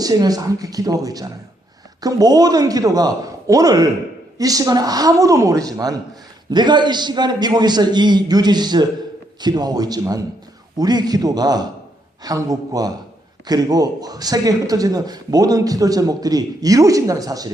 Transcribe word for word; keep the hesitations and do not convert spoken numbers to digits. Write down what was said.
세계에서 함께 기도하고 있잖아요. 그 모든 기도가 오늘 이 시간에 아무도 모르지만 내가 이 시간에 미국에서 이 뉴저지에서 기도하고 있지만 우리의 기도가 한국과 그리고 세계에 흩어지는 모든 기도 제목들이 이루어진다는 사실이에요.